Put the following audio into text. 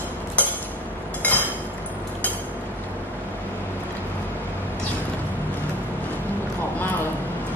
กรอบมากเลย